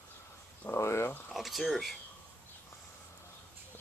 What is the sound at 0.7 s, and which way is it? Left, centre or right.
Speech, left.